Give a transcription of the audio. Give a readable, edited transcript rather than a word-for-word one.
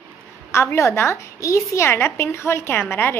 அவ்வளோதான், ஈஸியான pinhole camera.